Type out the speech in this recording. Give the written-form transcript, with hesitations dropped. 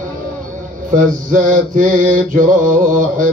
فزت جروح.